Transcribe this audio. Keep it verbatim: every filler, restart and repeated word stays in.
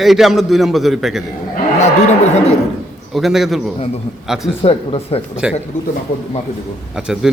এইটা আমরা দুই নম্বর ধরি প্যাকেজে। না, দুই নম্বর এখান থেকে ধরি। ওখান থেকে তুলবো। হ্যাঁ। আচ্ছা। স্যাক, ওটা স্যাক, ওটা স্যাক। স্যাক দুটো মাপে মাপে দেবো। আচ্ছা, দুই।